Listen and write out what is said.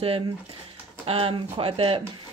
Quite a bit.